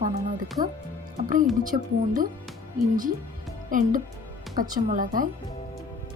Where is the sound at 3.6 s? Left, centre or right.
Right.